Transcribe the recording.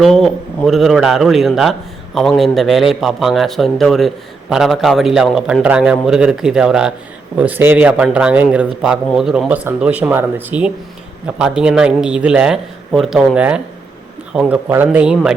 முருகரோட அருள் இருந்தால் அவங்க இந்த வேலையை பார்ப்பாங்க. ஸோ இந்த ஒரு பறவை காவடியில் அவங்க பண்ணுறாங்க, முருகருக்கு இது அவரை ஒரு சேவையாக பண்ணுறாங்கங்கிறது பார்க்கும்போது ரொம்ப சந்தோஷமாக இருந்துச்சு. இங்கே பார்த்தீங்கன்னா இங்கே இதில் ஒருத்தவங்க அவங்க குழந்தையும்.